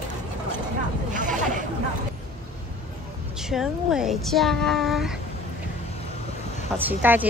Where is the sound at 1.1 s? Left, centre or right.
Right.